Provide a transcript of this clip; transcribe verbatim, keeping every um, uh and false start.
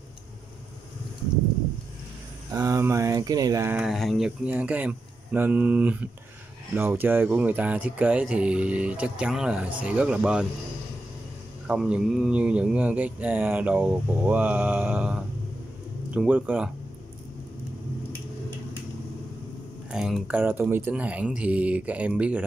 À, mà cái này là hàng Nhật nha các em, nên đồ chơi của người ta thiết kế thì chắc chắn là sẽ rất là bền, không những như những cái đồ của Trung Quốc đó đâu. Hàng Takara Tomy chính hãng thì các em biết rồi đó.